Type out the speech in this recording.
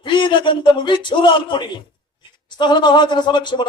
వీరగంధము విచ్చురాల్పుడి సకల మహాజన సమక్షమున.